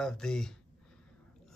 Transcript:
Have the